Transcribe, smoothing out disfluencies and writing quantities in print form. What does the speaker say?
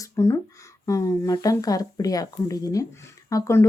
Spoon mutton ಖಾರದ ಪುಡಿ ಹಾಕ್ಕೊಂಡಿದ್ದೀನಿ. ಹಾಕ್ಕೊಂಡು.